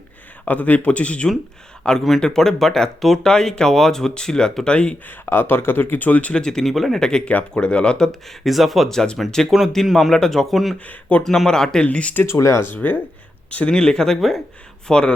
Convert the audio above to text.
অর্থাৎ এই 25শে জুন আর্গুমেন্টের পরে। বাট এতটাই আওয়াজ হচ্ছিল, এতটাই তর্কাতর্কি চলছিল যে তিনি বলেন এটাকে ক্যাপ করে দেওয়া হলো, অর্থাৎ reserve for judgement. যে কোনো দিন মামলাটা যখন কোর্ট নাম্বার 8-এর লিস্টে চলে আসবে, সেদিনই লেখা থাকবে ফর।